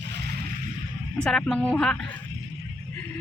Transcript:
Ang sarap manguha.